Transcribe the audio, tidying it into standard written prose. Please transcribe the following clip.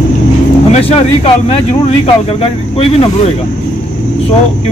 हमेशा रीकाल, मैं जरूर रीकाल करगा, कोई भी नंबर होएगा। सो।